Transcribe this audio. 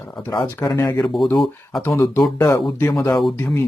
ಅದು ರಾಜಕಾರಣಿ ಆಗಿರಬಹುದು ಅಥವಾ ಒಂದು ದೊಡ್ಡ ಉದ್ಯಮದ ಉದ್ಯಮಿ.